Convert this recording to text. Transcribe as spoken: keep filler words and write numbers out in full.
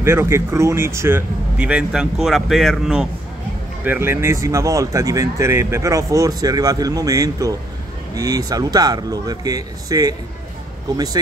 È vero che Krunic diventa ancora perno per l'ennesima volta, diventerebbe, però forse è arrivato il momento di salutarlo, perché se, come